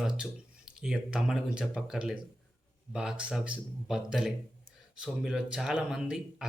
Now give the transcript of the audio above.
వచ్చు. ఇక తమన్ గురించి చెప్పక్కర్లేదు, బాక్స్ ఆఫీస్ బద్దలే. సో మీలో చాలామంది.